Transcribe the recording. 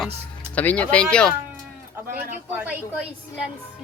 Sabihin nyo, thank you. Thank you po kay Kois Lance.